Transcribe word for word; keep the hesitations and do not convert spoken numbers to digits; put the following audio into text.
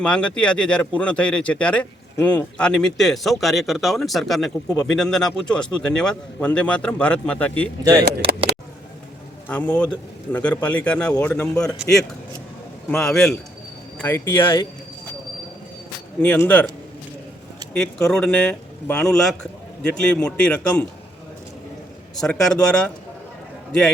માંગ હતી, આજે જ્યારે પૂર્ણ થઈ રહી છે ત્યારે હું આ નિમિત્તે સૌ કાર્યકર્તાઓને, સરકારને ખૂબ ખૂબ અભિનંદન આપું છું. અસ્તુ, ધન્યવાદ. વંદે માતરમ, ભારત માતા કી જય. આમોદ નગરપાલિકાના વોર્ડ નંબર એકમાં આવેલ આઈટીઆઈની અંદર એક કરોડ ને બાણું લાખ જેટલી મોટી રકમ સરકાર દ્વારા જે.